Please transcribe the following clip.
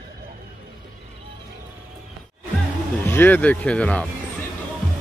ये देखें जनाब।